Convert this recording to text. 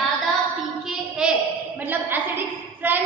ज़्यादा pKa मतलब acidic strength.